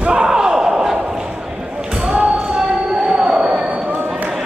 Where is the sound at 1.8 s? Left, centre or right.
Centre.